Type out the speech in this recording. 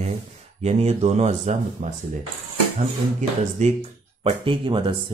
है, यानी ये दोनों अज्जा मुतमासिल है। हम इनकी तस्दीक पट्टी की मदद से।